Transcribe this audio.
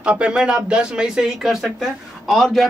और पेमेंट आप 10 मई से ही कर सकते हैं। और जो है।